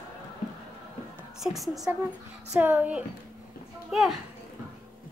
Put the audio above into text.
6th and 7th. So, yeah.